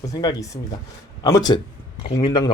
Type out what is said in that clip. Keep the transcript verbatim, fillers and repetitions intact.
생각이 있습니다. 아무튼 국민당.